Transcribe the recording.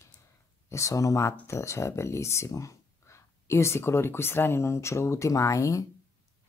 E sono matte, cioè bellissimo. Io questi colori qui strani non ce l'ho avuti mai.